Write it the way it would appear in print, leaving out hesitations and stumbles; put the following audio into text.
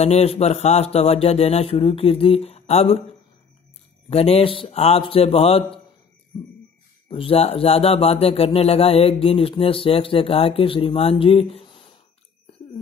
गणेश पर ख़ास तवज्जो देना शुरू कर दी। अब गणेश आपसे बहुत ज़्यादा बातें करने लगा। एक दिन इसने शेख से कहा कि श्रीमान जी,